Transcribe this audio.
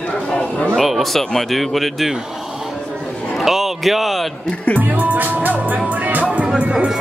Oh, what's up, my dude? What it do? Oh, God!